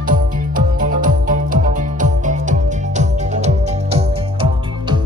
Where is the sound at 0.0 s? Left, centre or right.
Right.